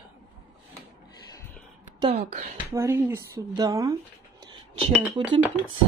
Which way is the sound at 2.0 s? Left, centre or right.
Right.